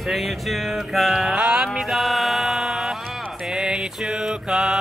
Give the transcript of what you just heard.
생일 축하합니다. 생일 축하.